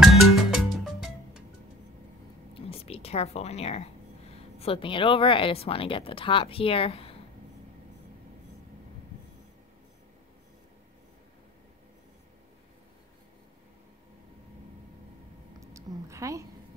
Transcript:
Just be careful when you're flipping it over. I just want to get the top here. Okay.